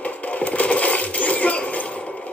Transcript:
Here we go.